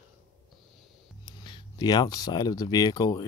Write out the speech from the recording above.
The outside of the vehicle